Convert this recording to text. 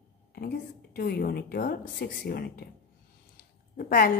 അല്ലെങ്കിൽ 2 unit or 6 unit. ഇത് parallel.